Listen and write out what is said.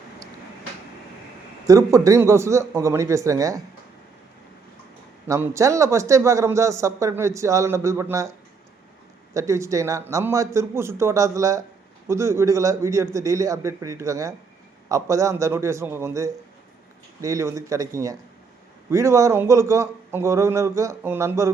Tiruppur dream house உங்கள் மணி பேசுகிறேங்க. நம்ம சேனலை ஃபஸ்ட் டைம் பார்க்குறோம் தான் சப்ஸ்கிரைப் பண்ணி வச்சு ஆல் பெல் பட்டனை தட்டி வச்சுட்டிங்கன்னா நம்ம திருப்பூர் சுற்று வட்டாரத்தில் புது வீடுகளை வீடியோ எடுத்து டெய்லி அப்டேட் பண்ணிகிட்டு இருக்காங்க. அப்போ தான் அந்த நோட்டிஃபிகேஷன் உங்களுக்கு வந்து டெய்லி வந்து கிடைக்குங்க. வீடு வாங்குற உங்களுக்கும் உங்கள் உறவினருக்கும் உங்கள் நண்பருக்கும்.